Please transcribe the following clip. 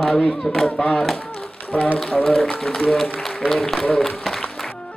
Mahavir Chakra Bar from our Indian Air Force.